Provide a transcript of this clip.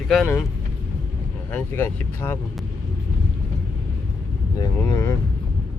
시간은 1시간 14분. 네, 오늘.